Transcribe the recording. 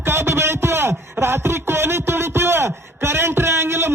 ಕಬ್ಬು ಬೆಳಿತೀವ, ರಾತ್ರಿ ಕೋಲಿ ತುಳಿತೀವ, ಕರೆಂಟ್ ಹಂಗಿಲ್ಲ.